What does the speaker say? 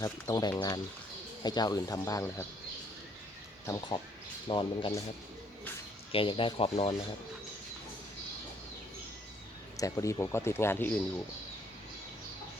ครับต้องแบ่งงานให้เจ้าอื่นทำบ้างนะครับ ทำขอบนอนเหมือนกันนะครับ แกอยากได้ขอบนอนนะครับ แต่พอดีผมก็ติดงานที่อื่นอยู่